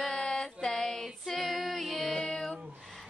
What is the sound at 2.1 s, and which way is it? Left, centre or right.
Child singing, centre.